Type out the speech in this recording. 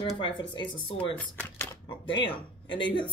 Clarify for this Ace of Swords. Oh, damn. And then you got the